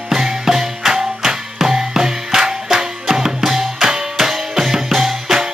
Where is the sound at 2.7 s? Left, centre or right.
Centre.